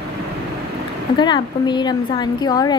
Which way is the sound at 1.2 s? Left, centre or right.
Centre.